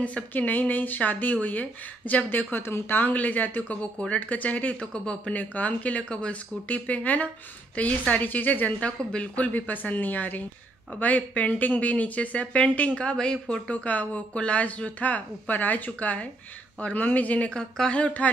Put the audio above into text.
सबकी नई नई शादी हुई है, जब देखो तुम टांग ले जाती हो, कबो कोर्ट कचहरी तो कबो अपने काम के लिए, कबो स्कूटी पे, है ना। तो ये सारी चीज़ें जनता को बिल्कुल भी पसंद नहीं आ रही। और भाई पेंटिंग भी नीचे से, पेंटिंग का भाई फोटो का वो कोलाज जो था ऊपर आ चुका है। और मम्मी जी ने कहा काहे उठा।